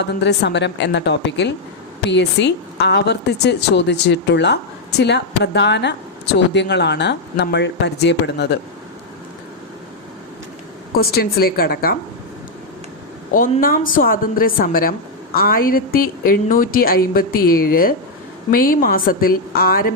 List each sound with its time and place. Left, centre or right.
0.0 s speech: left
10.9 s speech: left
13.3 s speech: left